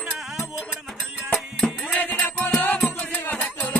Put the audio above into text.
ఓ పరమ కళ్యాణి. మూడేసి డప్పులు ముగ్గురు శివ శక్తులు.